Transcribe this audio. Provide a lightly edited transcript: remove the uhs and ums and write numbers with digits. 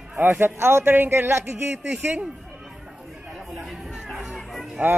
Shout out rin kay Lucky G Fishing.